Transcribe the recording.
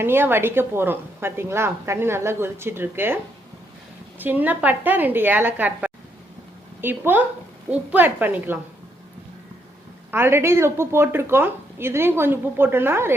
தனியாக வடிக்க போகிறோம். பார்த்தீங்களா, தண்ணி நல்லா கொதிச்சிட்டு இருக்கு. சின்ன பட்டை 2 ஏலக்காய் ஆட் பண்ணி இப்போ உப்பு ஆட் பண்ணிக்கலாம். ஆல்ரெடி இதில் உப்பு போட்டிருக்கோம். இதுலேயும் கொஞ்சம் உப்பு போட்டோம்னா.